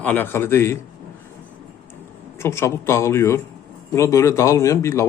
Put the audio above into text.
Alakalı değil. Çok çabuk dağılıyor. Buna böyle dağılmayan bir lavaş.